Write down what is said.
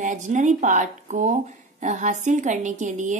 Imaginary part को हासिल करने के लिए।